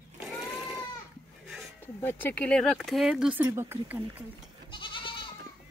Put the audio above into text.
तो बच्चे के लिए रखते हैं, दूसरी बकरी का निकलते।